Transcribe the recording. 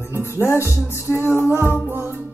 When flesh and steel are one.